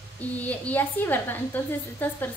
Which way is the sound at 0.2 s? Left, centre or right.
Centre.